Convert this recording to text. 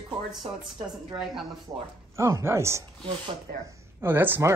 Cord so it doesn't drag on the floor. Oh, nice. We'll clip there. Oh, that's smart.